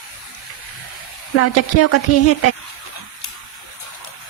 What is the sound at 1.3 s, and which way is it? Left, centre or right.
A woman's voice, left.